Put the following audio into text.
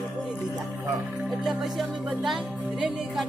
પૂરી દીધા. એટલે પછી અમે બધા રેલી કાઢી.